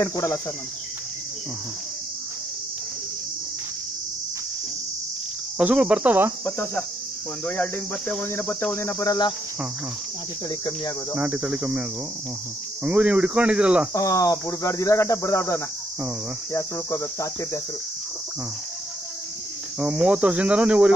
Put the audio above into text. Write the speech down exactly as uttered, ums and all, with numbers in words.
ಏನು ಕೊಡಲ್ಲ ಸರ್ ನಾನು. ಹಾಂ ಹಾಂ. ಹಸುಗಳು ಬರ್ತಾವ? ಬರ್ತಾವ ಸರ್, ಒಂದು ಎರಡು ಹಿಂಗೆ ಬತ್ತೆ, ಒಂದಿನ ಬತ್ತೆ, ಒಂದಿನ ಬರಲ್ಲ. ಹಾಂ ಹಾಂ. ನಾಟಿ ತಳಿ ಕಮ್ಮಿ ಆಗೋದು. ನಾಟಿ ತಳಿ ಕಮ್ಮಿ ಆಗು. ಹಾಂ ಹಾಂ. ಹಂಗೂ ನೀವು ಹಿಡ್ಕೊಂಡಿದ್ದೀರಲ್ಲ. ಹಾಂ, ಬಿಡ್ಬಾರ್ದು, ಇಲ್ಲ ಗಂಟೆ ಬರ್ದಾಡ್ಬಿಡೋಣ. ಹೌದಾ? ಹೆಸರು ಉಳ್ಕೋಬೇಕು, ತಾತಿರ್ದ ಹೆಸರು. ಹಾಂ, ಮೂವತ್ತು ವರ್ಷದಿಂದನೂ ನೀವು.